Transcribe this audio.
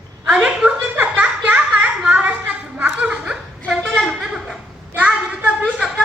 अनेक मुस्लिम सत्ता त्या काळात महाराष्ट्रात धुमाकूळ घालून जनतेला लुटत होत्या. त्याविरुद्ध ब्रिटिश शब्द.